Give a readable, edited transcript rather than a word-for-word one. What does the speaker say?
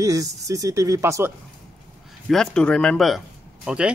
This is CCTV password. You have to remember, okay?